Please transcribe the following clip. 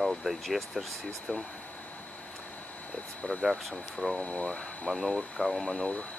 Digester system. It's production from manure, cow manure.